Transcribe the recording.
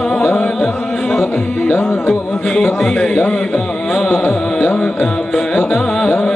को ही दीवाना बना।